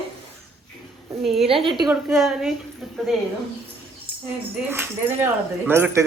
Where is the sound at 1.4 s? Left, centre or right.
Centre.